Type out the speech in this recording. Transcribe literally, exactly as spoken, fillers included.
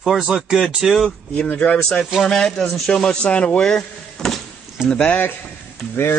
Floors look good too. Even the driver's side floor mat doesn't show much sign of wear. In the back, very